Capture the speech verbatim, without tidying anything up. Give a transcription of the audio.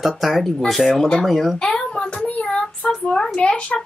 Tá tarde, Gu, já é uma da manhã. É uma da manhã, por favor, deixa.